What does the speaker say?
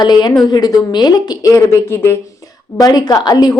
ಬಲೆಯನ್ನು ಹಿಡಿದು ಮೇಲಕ್ಕೆ ಏರಬೇಕಿದೆ. ಬಳಿಕ ಅಲ್ಲಿ.